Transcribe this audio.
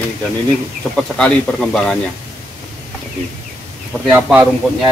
Dan ini cepat sekali perkembangannya. Jadi, seperti apa rumputnya